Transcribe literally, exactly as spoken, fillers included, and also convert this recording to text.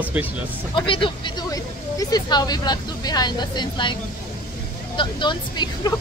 Speechless. Oh, we do, we do it. This is how we vlog to behind the scenes. Like, don't, don't speak.